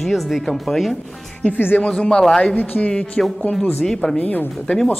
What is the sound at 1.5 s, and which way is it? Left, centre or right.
Speech, left.